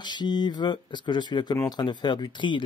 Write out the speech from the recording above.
Archive, est-ce que je suis actuellement en train de faire du tri?